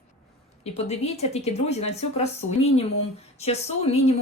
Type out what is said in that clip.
І подивіться тільки, друзі, на цю красу. Мінімум часу, мінімум.